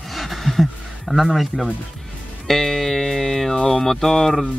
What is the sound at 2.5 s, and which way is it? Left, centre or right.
Music, centre.